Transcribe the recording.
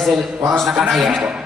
Nakakahiya po.